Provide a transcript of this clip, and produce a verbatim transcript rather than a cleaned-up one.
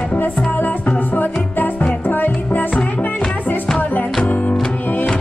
Beszállás, gyors fordítás, térdhajlítás, negyven nyolc és karlendítés.